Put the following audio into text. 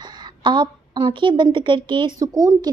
आप आंखें बंद करके सुकून के।